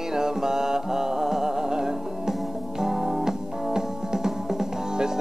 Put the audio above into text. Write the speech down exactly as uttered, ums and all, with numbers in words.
Of my heart. It's